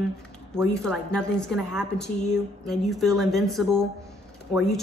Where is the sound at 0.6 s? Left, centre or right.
Centre.